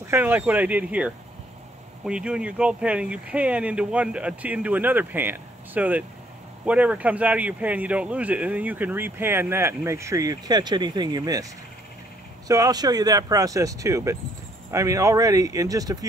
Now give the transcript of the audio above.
Kind of like what I did here. When you're doing your gold panning, you pan into another pan so that whatever comes out of your pan, you don't lose it, and then you can repan that and make sure you catch anything you missed. So I'll show you that process too, but I mean, already in just a few